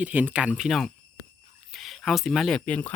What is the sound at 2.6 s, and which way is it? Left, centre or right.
Speech, left.